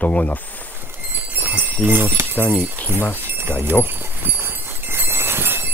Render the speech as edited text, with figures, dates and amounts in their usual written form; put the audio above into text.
と思います。橋の下に来ましたよ。